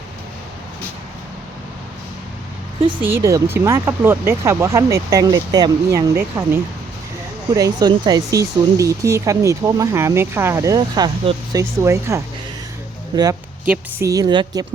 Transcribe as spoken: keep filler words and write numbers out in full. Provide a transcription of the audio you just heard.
คือสีเดิมที่มากับรถเด้ค่ะบ่ทันได้แต่งได้แต้มอีหยังเด้ค่ะนี่ ผู้ใดสนใจ สี่สิบ ดี ที คันนี้โทรมาหาแม่ค้าเด้อค่ะ รถสวยๆค่ะ เหลือเก็บสีเหลือเก็บ